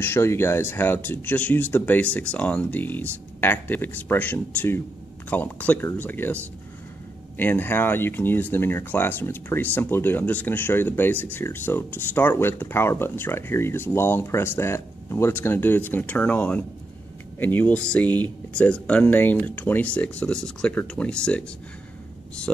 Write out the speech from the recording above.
Show you guys how to just use the basics on these ActivExpression 2, call them clickers, I guess, and how you can use them in your classroom. It's pretty simple to do. I'm just going to show you the basics here. So to start with, the power buttons right here, you just long press that, and what it's going to do, it's going to turn on, and you will see it says unnamed 26. So this is clicker 26. So